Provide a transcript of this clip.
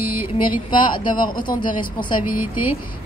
Mérite pas d'avoir autant de responsabilités.